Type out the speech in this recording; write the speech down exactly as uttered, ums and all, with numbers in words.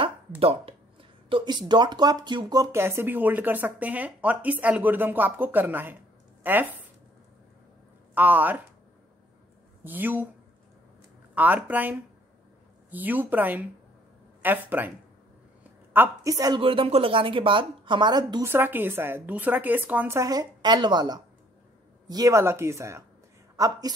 Dot. तो इस dot को आप क्यूब को आप कैसे भी होल्ड कर सकते हैं और इस एल्गोरिदम को आपको करना है F R U R prime U prime F prime. अब इस एल्गोरिदम को लगाने के बाद हमारा दूसरा केस आया। दूसरा केस कौन सा है? एल वाला, ये वाला केस आया। अब इस